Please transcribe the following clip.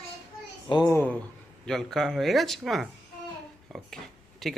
ও জলখা হয়ে গেছে মা? ওকে ঠিক।